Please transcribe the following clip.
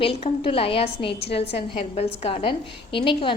Welcome to Laya's naturals and herbals garden. இன்றைக்கி